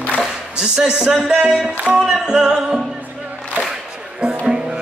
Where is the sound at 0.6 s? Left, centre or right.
Centre.